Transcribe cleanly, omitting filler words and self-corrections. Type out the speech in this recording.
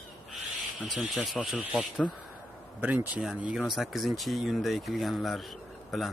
Ancha-munchasi ochilib qolibdi. Birinchi, ya'ni 28-iyunda ekilganlar bilan.